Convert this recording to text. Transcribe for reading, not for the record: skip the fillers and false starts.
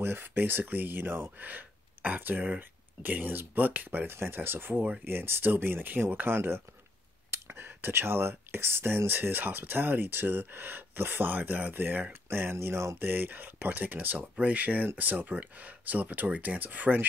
With basically, you know, after getting his butt kicked by the Fantastic Four and still being the king of Wakanda, T'Challa extends his hospitality to the five that are there, and, you know, they partake in a celebration, a celebratory dance of friendship.